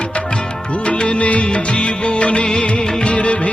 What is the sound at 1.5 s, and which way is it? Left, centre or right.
Music of bollywood, left.